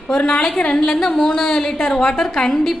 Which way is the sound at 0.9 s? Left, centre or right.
Centre.